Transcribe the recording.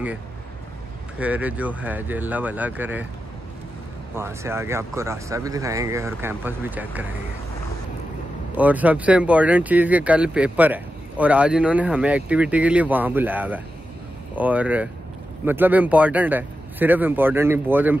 फिर जो है जो अल्लाह भला करे वहाँ से आगे आपको रास्ता भी दिखाएंगे और कैंपस भी चेक कराएंगे। और सबसे इम्पोर्टेंट चीज़ कि कल पेपर है और आज इन्होंने हमें एक्टिविटी के लिए वहाँ बुलाया हुआ है। और मतलब इम्पोर्टेंट है, सिर्फ इम्पोर्टेंट नहीं बहुत।